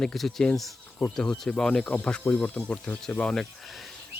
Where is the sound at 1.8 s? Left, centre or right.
Left.